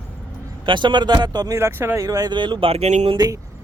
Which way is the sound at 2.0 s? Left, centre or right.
Right.